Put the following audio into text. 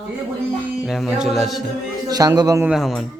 মেহমান চলে আসছে, সাঙ্গপাঙ্গ মেহমান।